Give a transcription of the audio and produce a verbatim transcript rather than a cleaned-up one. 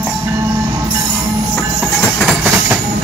(no speech)